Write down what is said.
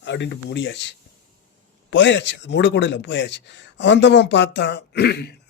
அப்படின்ட்டு மூடியாச்சு, போயாச்சு. அது மூடக்கூட இல்லை, போயாச்சு. வந்தவன் பார்த்தான்.